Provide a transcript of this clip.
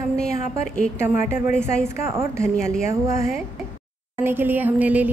हमने यहाँ पर एक टमाटर बड़े साइज़ का और धनिया लिया हुआ है। बनाने के लिए हमने ले लिया।